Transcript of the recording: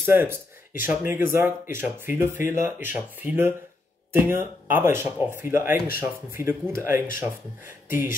Selbst. Ich habe mir gesagt, ich habe viele Fehler, ich habe viele Dinge, aber ich habe auch viele Eigenschaften, viele gute Eigenschaften, die ich